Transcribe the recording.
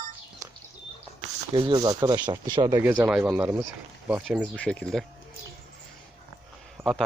Geziyoruz arkadaşlar. Dışarıda gezen hayvanlarımız. Bahçemiz bu şekilde. At.